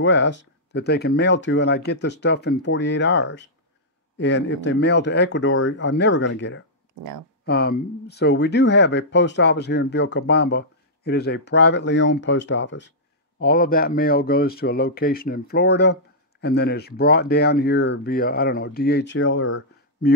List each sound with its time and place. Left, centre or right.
0.0 s speech: left
7.0 s speech: right
7.4 s speech: left